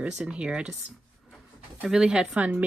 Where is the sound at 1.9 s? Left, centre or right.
Centre.